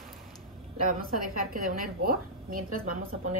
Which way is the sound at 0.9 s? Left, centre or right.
Right.